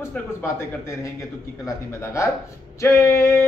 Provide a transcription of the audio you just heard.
कुछ ना कुछ बातें करते रहेंगे। तो की कलाती में दागार।